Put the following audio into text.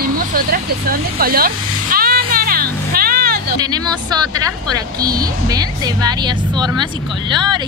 Tenemos otras que son de color anaranjado. Tenemos otras por aquí, ¿ven? De varias formas y colores.